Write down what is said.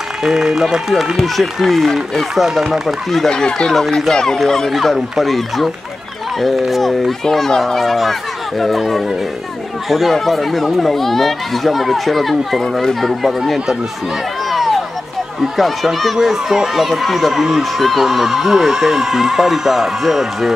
E la partita finisce qui, è stata una partita che per la verità poteva meritare un pareggio, il Colonna poteva fare almeno 1-1, diciamo che c'era tutto, non avrebbe rubato niente a nessuno. Il calcio è anche questo, la partita finisce con due tempi in parità 0-0.